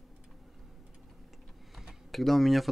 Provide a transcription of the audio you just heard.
Когда у меня